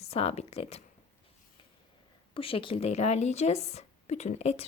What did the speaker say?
Sabitledim. Bu şekilde ilerleyeceğiz. Bütün etrafı.